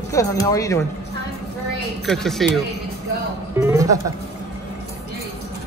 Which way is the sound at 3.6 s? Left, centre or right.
Centre.